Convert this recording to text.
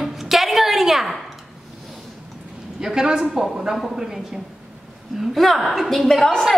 Querem, galerinha? Eu quero mais um pouco, dá um pouco pra mim aqui. Não, tem que pegar o seu.